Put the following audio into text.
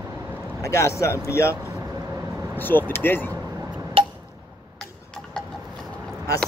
I got something for y'all. It's off the dizzy. I